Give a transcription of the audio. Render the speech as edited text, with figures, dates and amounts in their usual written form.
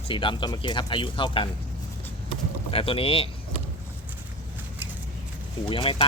สีดำตัวเมื่อกี้นะครับ อายุเท่ากัน แต่ตัวนี้ หูยังไม่ตั้ง